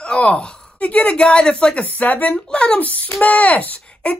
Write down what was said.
Oh. You get a guy that's like a 7, let him smash. And